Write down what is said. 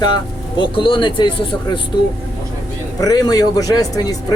Поклониться Ісусу Христу, прийме Його божественність.